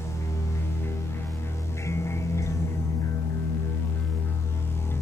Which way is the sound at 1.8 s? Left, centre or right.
Left.